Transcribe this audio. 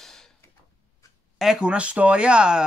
Ecco una storia.